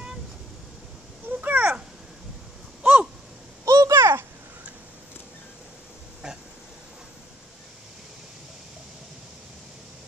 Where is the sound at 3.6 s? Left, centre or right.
Right.